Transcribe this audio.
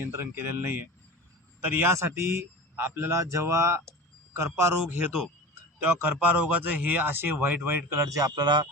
नियंत्रण केलेलं नाही आहे. तर यासाठी आपल्याला जेव्हा करपा रोग येतो तेव्हा करपा रोगाचे हे असे व्हाईट व्हाईट कलरचे आपल्याला.